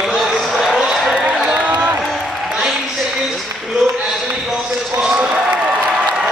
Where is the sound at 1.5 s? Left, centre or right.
Right.